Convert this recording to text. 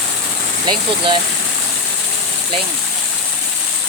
เร่งสุดเลย เร่ง